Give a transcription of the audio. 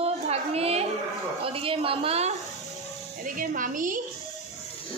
ভাগ্নে, ওদিকে মামা, এদিকে মামি।